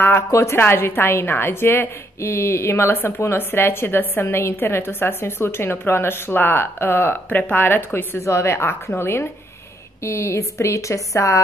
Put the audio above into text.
A ko traži, taj i nađe, i imala sam puno sreće da sam na internetu sasvim slučajno pronašla preparat koji se zove Aknolin i iz priče sa